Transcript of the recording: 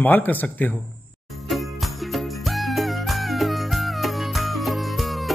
कर सकते हो।